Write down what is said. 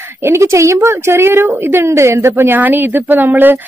എനിക്ക് ചെയ്യുമ്പോൾ ചെറിയൊരു ഇതുണ്ട്, എന്തപ്പോ ഞാൻ ഇതിപ്പോ നമ്മള്.